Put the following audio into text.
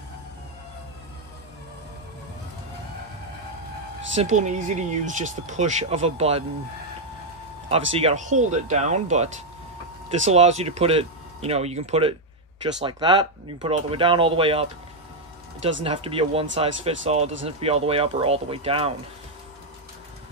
Simple and easy to use, just the push of a button. Obviously you got to hold it down, but this allows you to put it, you know, you can put it just like that. You can put it all the way down, all the way up. It doesn't have to be a one size fits all. It doesn't have to be all the way up or all the way down.